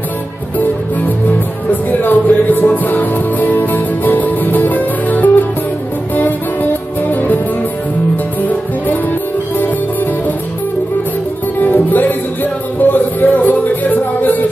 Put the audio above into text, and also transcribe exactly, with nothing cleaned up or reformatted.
Let's get it on, Vegas, one time. Ladies and gentlemen, boys and girls, on the guitar, Mister